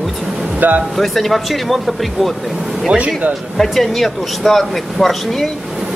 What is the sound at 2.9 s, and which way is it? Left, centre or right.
Speech, right.